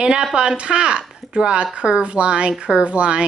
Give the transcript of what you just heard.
And up on top, draw a curved line, curved line,